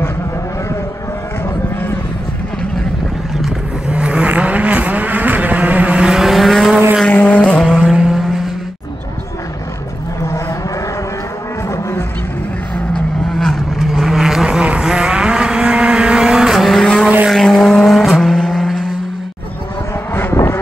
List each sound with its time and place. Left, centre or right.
3.9 s vehicle: right
5.9 s vehicle: centre
7.1 s vehicle: left
7.4 s vehicle: centre
7.9 s vehicle: centre
12.9 s vehicle: centre
13.7 s vehicle: centre
16.5 s vehicle: centre
17.8 s vehicle: centre